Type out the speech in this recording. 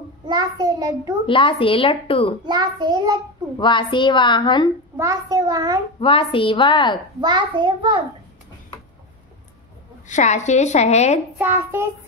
ला से लड्डू। ला से लट्टू। ला से लट्टू। वा से वाहन। वा से वाहन। वा से वाघ। वा से वाघ। शा से शहद। सा से।